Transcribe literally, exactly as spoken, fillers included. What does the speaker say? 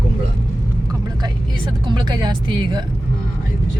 ಕುಂಬಳ. ಕುಂಬಳಕಾಯಿ, ಈ ಸದ ಕುಂಬಳಕಾಯಿ ಜಾಸ್ತಿ ಈಗ. ಹಾಂ, ಐದು.